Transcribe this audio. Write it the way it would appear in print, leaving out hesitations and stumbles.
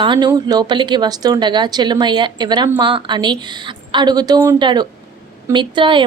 జాను లోపలికి వస్తుండగా చెలమయ్య ఎవరమ్మా అని అడుగుతూ ఉంటాడు. మిత్ర.